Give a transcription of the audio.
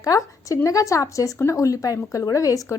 చిన్నగా చాప్ చేసుకున్న ఉల్లిపాయ ముక్కలు కూడా వేసుకొని.